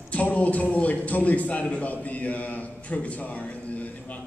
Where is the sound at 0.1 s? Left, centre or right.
Left.